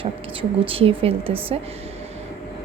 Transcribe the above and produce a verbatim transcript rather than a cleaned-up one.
সব কিছু গুছিয়ে ফেলতেছে।